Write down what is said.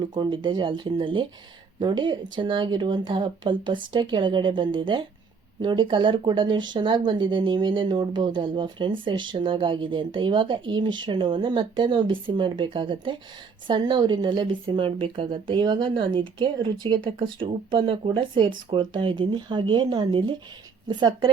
ಉಳ್ಕೊಂಡಿದ್ದೆ ಜಾಲರಿನಲ್ಲಿ. ನೋಡಿ, ಚೆನ್ನಾಗಿರುವಂತಹ ಪಲ್ಪಷ್ಟೇ ಕೆಳಗಡೆ ಬಂದಿದೆ. ನೋಡಿ, ಕಲರ್ ಕೂಡ ಎಷ್ಟು ಚೆನ್ನಾಗಿ ಬಂದಿದೆ, ನೀವೇನೇ ನೋಡ್ಬೋದಲ್ವಾ ಫ್ರೆಂಡ್ಸ್, ಎಷ್ಟು ಚೆನ್ನಾಗಾಗಿದೆ ಅಂತ. ಇವಾಗ ಈ ಮಿಶ್ರಣವನ್ನು ಮತ್ತೆ ನಾವು ಬಿಸಿ ಮಾಡಬೇಕಾಗತ್ತೆ, ಸಣ್ಣ ಉರಿನಲ್ಲೇ ಬಿಸಿ ಮಾಡಬೇಕಾಗತ್ತೆ. ಇವಾಗ ನಾನು ಇದಕ್ಕೆ ರುಚಿಗೆ ತಕ್ಕಷ್ಟು ಉಪ್ಪನ್ನು ಕೂಡ ಸೇರಿಸ್ಕೊಳ್ತಾ ಇದ್ದೀನಿ. ಹಾಗೆಯೇ ನಾನಿಲ್ಲಿ ಸಕ್ಕರೆ.